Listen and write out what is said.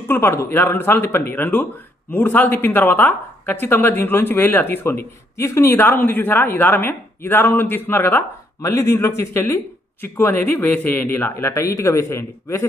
చిక్కులు పడదు. ఇలా 2 సార్లు తిప్పండి. 2-3 సార్లు తిప్పిన తర్వాత ఖచ్చితంగా దీంట్లోంచి వేలు ఇలా తీసుకోండి. తీసుకుని ఈ దారం ఉంది చూసారా, ఈ దారమే, ఈ దారంలో తీసుకున్నారు కదా, మళ్ళీ దీంట్లోకి తీసుకెళ్ళి చిక్కు అనేది వేసేయండి. ఇలా ఇలా టైట్గా వేసేయండి. వేసే